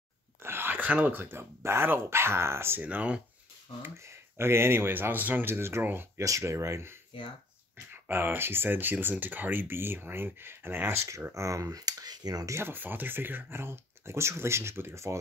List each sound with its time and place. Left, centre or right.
0.4 s a sound: right
1.6 s speech: right
2.8 s speech: right
3.8 s speech: right
6.2 s speech: right
8.1 s speech: right
11.3 s speech: right
11.7 s speech: right
12.4 s speech: right